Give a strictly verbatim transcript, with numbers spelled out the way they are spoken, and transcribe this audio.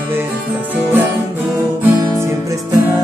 Estás orando, siempre estás.